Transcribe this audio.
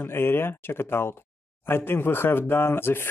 area. Check it out. I think we have done the